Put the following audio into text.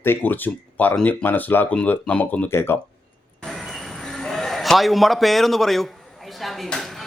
ത്തെക്കുറിച്ചും പറഞ്ഞ് മനസ്സിലാക്കുന്നത് നമുക്കൊന്ന് കേൾക്കാം. ഹായ്, ഉമ്മയുടെ പേരൊന്ന് പറയൂ. ഐഷാ ബീവി.